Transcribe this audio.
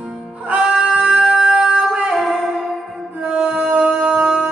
Oh, where to go?